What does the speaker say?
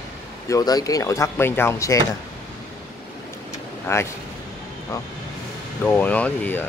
Vô tới cái nội thất bên trong xe nè. Đây. Đó. Đồ nó thì.